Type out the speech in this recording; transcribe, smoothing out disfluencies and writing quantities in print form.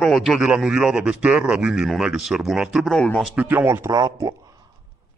Prova già che l'hanno tirata per terra, quindi non è che servono altre prove, ma aspettiamo altra acqua.